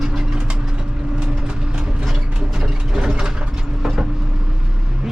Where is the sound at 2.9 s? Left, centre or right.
Centre.